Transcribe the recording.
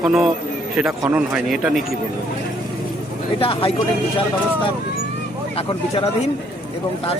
এখনও সেটা খনন হয়নি, এটা নিয়ে কি বলবেন? এটা হাইকোর্টের বিচার ব্যবস্থার এখন বিচারাধীন এবং তার।